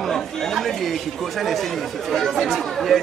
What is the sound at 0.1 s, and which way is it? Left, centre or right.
Chatter, centre.